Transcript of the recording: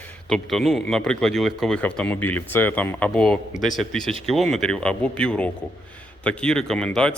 Тобто, ну, на прикладі легкових автомобілів, це там або 10 тисяч кілометрів, або півроку. Такі рекомендації.